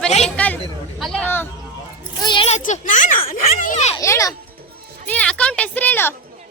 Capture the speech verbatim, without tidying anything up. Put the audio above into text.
ಬನ್ನಿ ಅಂಕಲ್. ಹೇಳು ಅಚ್ಚು. ನಾನು ಹೇಳು, ನೀನ್ ಅಕೌಂಟ್ ಹೆಸರು ಹೇಳು.